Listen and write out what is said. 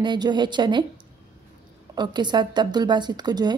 मैंने जो है चने और के साथ अब्दुल बासित को जो है।